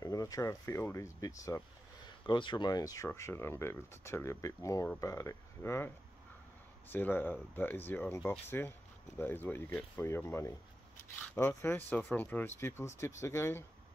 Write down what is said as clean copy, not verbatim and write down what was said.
I'm going to try and fit all these bits up, go through my instruction and be able to tell you a bit more about it. Alright, see you later. That is your unboxing. That is what you get for your money. Okay, so from People's Tips again.